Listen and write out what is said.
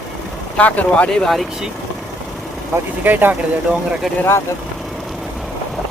ठाकरवाडे बारीकशी, बाकीची काही ठाकरे डोंगराकडे राहतात.